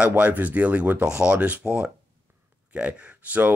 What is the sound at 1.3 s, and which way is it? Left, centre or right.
Speech, right.